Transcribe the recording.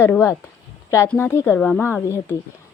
શરૂઆત પ્રાર્થનાથી કરવામાં આવી હતી.